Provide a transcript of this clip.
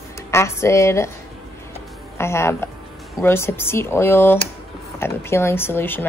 acid. I have rosehip seed oil. I have a peeling solution.